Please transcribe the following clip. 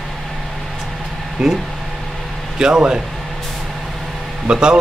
क्या हुआ है बताओ।